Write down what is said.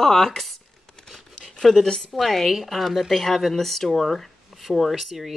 Box for the display that they have in the store for Series.